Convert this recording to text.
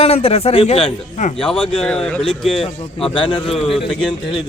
ಅಂತೀರಾ ಸರ್ ಹಿಂಗೆ? ಪ್ಲಾನ್ಡ್. ಯಾವಾಗ ಬೆಳಿಗ್ಗೆ ಆ ಬ್ಯಾನರ್ ತೆಗಿ ಅಂತ ಹೇಳಿದ್ವಿ.